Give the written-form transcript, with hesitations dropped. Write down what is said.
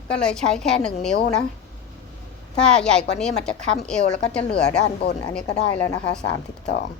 ก็เลยใช้แค่1 นิ้วนะ ถ้าใหญ่กว่านี้มันจะค้ำเอวแล้วก็จะเหลือด้านบน อันนี้ก็ได้แล้วนะคะ32